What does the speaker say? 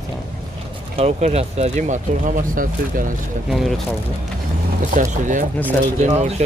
Коробкаш астраҷи, мотор ҳамаш 100% гарантия. Номеро чанд? 981 906.